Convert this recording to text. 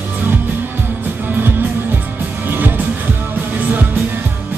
Dans mon monde, il y a du chlore dans les ornières.